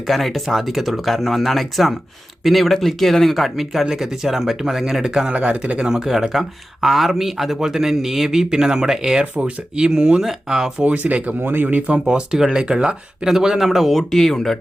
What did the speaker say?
എടുക്കാനായിട്ട് സാധിക്കത്തുള്ളൂ. കാരണം അന്നാണ് എക്സാം. പിന്നെ ഇവിടെ ക്ലിക്ക് ചെയ്താൽ നിങ്ങൾക്ക് അഡ്മിറ്റ് കാർഡിലേക്ക് എത്തിച്ചേരാൻ പറ്റും. അതെങ്ങനെ എടുക്കാന്നുള്ള കാര്യത്തിലേക്ക് നമുക്ക് കടക്കാം. ആർമി, അതുപോലെ തന്നെ നേവി, പിന്നെ നമ്മുടെ എയർഫോഴ്സ്, ഈ മൂന്ന് ഫോഴ്സിലേക്ക്, മൂന്ന് യൂണിഫോം പോസ്റ്റുകളിലേക്കുള്ള, പിന്നെ അതുപോലെ തന്നെ നമ്മുടെ OTI ഉണ്ട്.